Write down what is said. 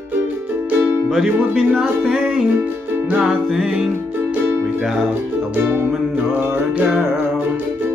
But it would be nothing, nothing without a woman or a girl.